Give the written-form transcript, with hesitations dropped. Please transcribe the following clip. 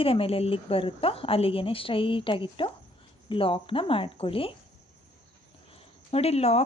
ಸೀರೆ ಮೇಲೆ ಎಲ್ಲಿಗೆ ಬರುತ್ತೋ ಅಲ್ಲಿಗೆ ಸ್ಟ್ರೈಟಾಗಿಟ್ಟು ಲಾಕ್ನ ಮಾಡ್ಕೊಳ್ಳಿ. ನೋಡಿ, ಲಾಕ್.